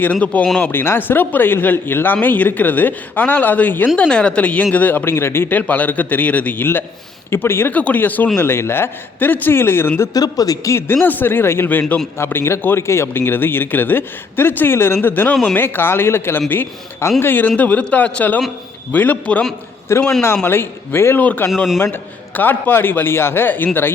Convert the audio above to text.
இருந்து போகணும் அப்படின்னா சிறப்பு ரயில்கள் எல்லாமே இருக்கிறது. ஆனால் அது எந்த நேரத்தில் இயங்குது அப்படிங்கிற டீட்டெயில் பலருக்கு தெரிகிறது இல்லை. இப்படி இருக்கக்கூடிய சூழ்நிலையில் திருச்சியில் இருந்து திருப்பதிக்கு தினசரி ரயில் வேண்டும் அப்படிங்கிற கோரிக்கை அப்படிங்கிறது இருக்கிறது. திருச்சியிலிருந்து தினமுமே காலையில் கிளம்பி அங்கே இருந்து விருத்தாச்சலம், விழுப்புரம், திருவண்ணாமலை, வேலூர் கண்டோன்மெண்ட், காட்பாடி வழியாக இந்த ரயில்.